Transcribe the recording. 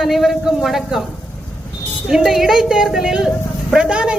அனைவருக்கும் வணக்கம். இந்த இடைத்தேர்தலில் பிரதான